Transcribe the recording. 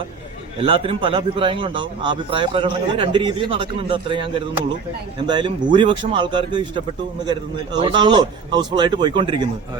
എല്ലാത്തിനും പല അഭിപ്രായങ്ങളുണ്ടാവും. ആ അഭിപ്രായ പ്രകടനങ്ങൾ രണ്ട് രീതിയിൽ നടക്കുന്നുണ്ട്, അത്രേ ഞാൻ കരുതുന്നുള്ളൂ. എന്തായാലും ഭൂരിപക്ഷം ആൾക്കാർക്ക് ഇഷ്ടപ്പെട്ടു എന്ന് കരുതുന്നത്, അതുകൊണ്ടാണല്ലോ ഹൗസ്ഫുൾ ആയിട്ട് പോയിക്കൊണ്ടിരിക്കുന്നത്.